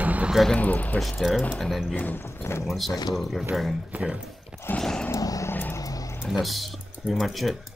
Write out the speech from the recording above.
The dragon will push there, and then you can one cycle your dragon here. And that's pretty much it.